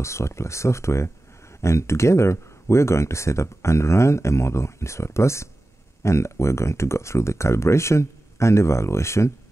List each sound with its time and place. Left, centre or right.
0.0 s speech: left